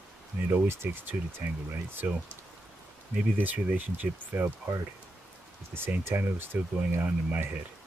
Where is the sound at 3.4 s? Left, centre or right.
Right.